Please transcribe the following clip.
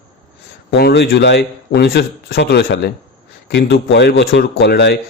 15ই জুলাই 1917 সালে। কিন্তু পরের বছর কলেরায়।